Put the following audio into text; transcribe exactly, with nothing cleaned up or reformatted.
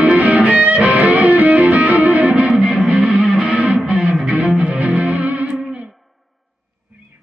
(no speech)